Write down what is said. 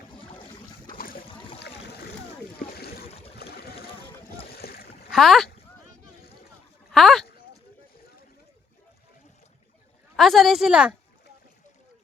Ha? Ha? Asa na sila?